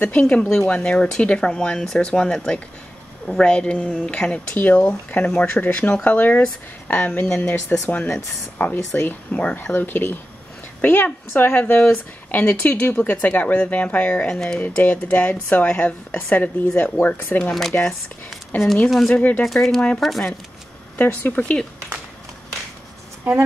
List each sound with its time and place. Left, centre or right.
0.0 s speech: left
0.4 s speech: centre
4.6 s speech: left
5.2 s speech: centre; by 9.4 s left
9.4 s a woman's voice: left
14.3 s speech: centre
14.6 s speech: left
17.5 s speech: centre
18.5 s speech: left
18.9 s speech: centre
19.1 s speech: left
19.4 s speech: centre
21.0 s speech: left